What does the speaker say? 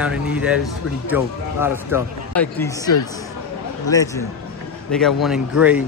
Down in need, that is pretty dope. A lot of stuff. I like these shirts. Legend. They got one in gray.